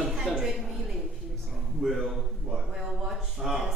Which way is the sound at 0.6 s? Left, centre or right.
Centre.